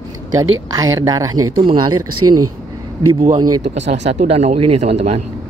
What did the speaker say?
Jadi air darahnya itu mengalir ke sini, dibuangnya itu ke salah satu danau ini teman-teman.